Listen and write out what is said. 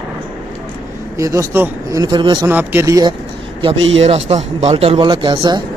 ये दोस्तों इन्फॉर्मेशन आपके लिए है कि अभी ये रास्ता बालटाल वाला कैसा है।